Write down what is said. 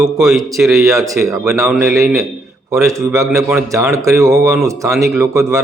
લોકો ઈચ્છી રહ્યા છે. આ બનાવને લઈને ફોરેસ્ટ વિભાગને પણ જાણ કરી હોવાનું સ્થાનિક લોકો દ્વારા.